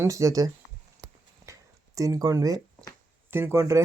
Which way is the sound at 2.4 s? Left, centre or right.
Right.